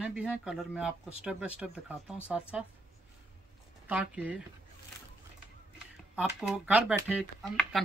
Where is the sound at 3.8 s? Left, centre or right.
Centre.